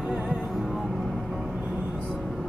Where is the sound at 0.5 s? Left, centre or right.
Centre.